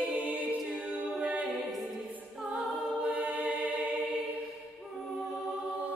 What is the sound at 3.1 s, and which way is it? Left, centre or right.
Music, right.